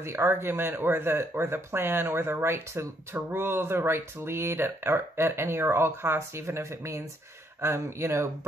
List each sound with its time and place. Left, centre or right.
0.0 s speech: right